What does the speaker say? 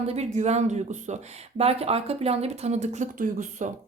Bir güven duygusu, belki arka planda bir tanıdıklık duygusu.